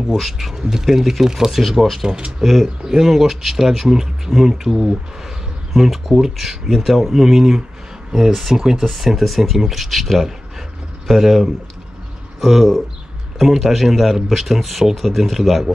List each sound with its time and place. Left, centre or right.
0.2 s speech: centre
2.0 s speech: right
2.4 s speech: centre
2.8 s speech: centre
8.8 s speech: centre